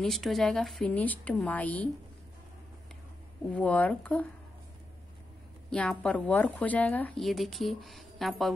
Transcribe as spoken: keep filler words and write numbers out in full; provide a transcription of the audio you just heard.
Finished हो जाएगा, finished my work, यहाँ पर वर्क हो जाएगा। ये देखिए यहाँ पर।